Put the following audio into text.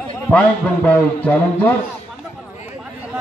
Point won by Challengers.